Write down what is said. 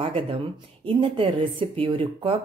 സ്വാഗതം. ഇന്നത്തെ റെസിപ്പി ഒരു